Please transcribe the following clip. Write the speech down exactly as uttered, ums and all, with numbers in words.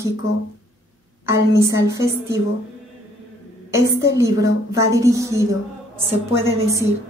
Al misal festivo, este libro va dirigido, se puede decir,